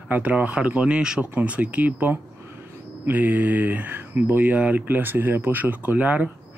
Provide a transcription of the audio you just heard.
A trabajar con ellos, con su equipo. Voy a dar clases de apoyo escolar.